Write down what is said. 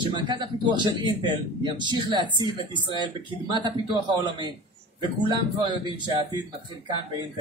שמרכז הפיתוח של אינטל ימשיך להציב את ישראל בקדמת הפיתוח העולמי, וכולם כבר יודעים שהעתיד מתחיל כאן באינטל.